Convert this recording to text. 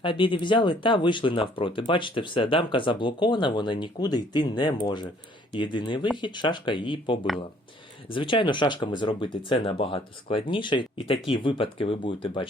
А білі взяли та вийшли навпроти. Бачите, все, дамка заблокована, вона нікуди йти не може. Єдиний вихід — шашка її побила. Звичайно, шашками зробити це набагато складніше, і такі випадки ви будете бачити.